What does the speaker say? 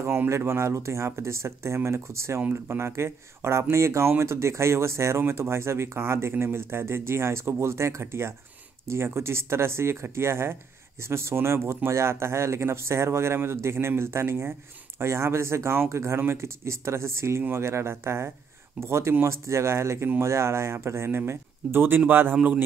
Omelette बना लूँ। तो यहाँ पे देख सकते हैं मैंने खुद से ऑमलेट बना के, और आपने ये गांव में तो देखा ही होगा, शहरों में तो भाई साहब ये कहाँ देखने मिलता है। जी हाँ, इसको बोलते हैं खटिया। जी हाँ, कुछ इस तरह से ये खटिया है, इसमें सोने में बहुत मज़ा आता है, लेकिन अब शहर वगैरह में तो देखने मिलता नहीं है। और यहाँ पे जैसे गांव के घर में कुछ इस तरह से सीलिंग वगैरह रहता है, बहुत ही मस्त जगह है, लेकिन मज़ा आ रहा है यहाँ पे रहने में। 2 दिन बाद हम लोग।